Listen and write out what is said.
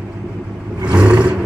(no speech)